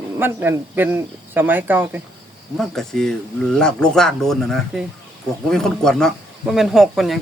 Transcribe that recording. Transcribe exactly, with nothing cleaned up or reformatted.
มันอั่นเป็นสมัยเก่าติ มันก็สิลากโลกร่างโดนน่ะนะ ติ พวกบ่มีคนกวนเนาะ บ่แม่นหกเป็นหยัง